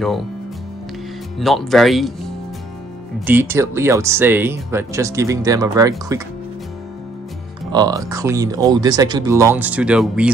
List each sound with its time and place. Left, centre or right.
1.4 s speech: centre
7.7 s speech: centre